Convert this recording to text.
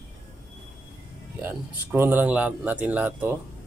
Yan. Scroll na lang natin lahat to.